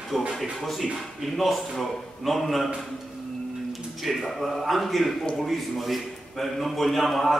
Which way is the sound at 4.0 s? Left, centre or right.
Centre.